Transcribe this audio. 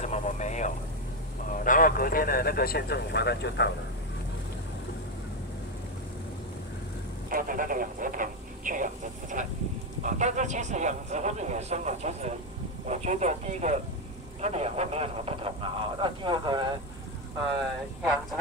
什么我没有？然后隔天呢，那个县政府罚单就到了。带着那个养殖棚去养殖紫菜啊，但是其实养殖或者野生的，其实我觉得第一个它的养分没有什么不同啊，那第二个呢，养殖。